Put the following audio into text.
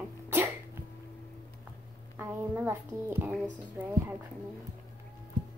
I am a lefty, and this is very hard for me.